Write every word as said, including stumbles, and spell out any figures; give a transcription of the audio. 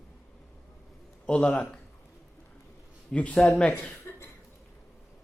Olarak yükselmek.